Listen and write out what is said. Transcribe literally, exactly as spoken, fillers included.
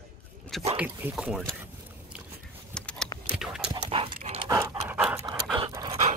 It's a fucking acorn.